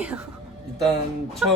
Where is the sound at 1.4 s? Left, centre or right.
Centre.